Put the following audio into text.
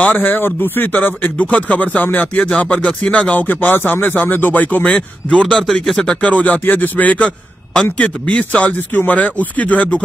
है और दूसरी तरफ एक दुखद खबर सामने आती है जहां पर गगसीना गांव के पास सामने सामने दो बाइकों में जोरदार तरीके से टक्कर हो जाती है, जिसमें एक अंकित 20 साल जिसकी उम्र है उसकी जो है दुखद।